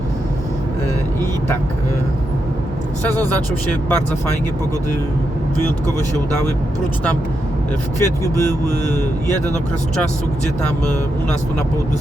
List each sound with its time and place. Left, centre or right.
3.1 s speech: centre
8.0 s speech: centre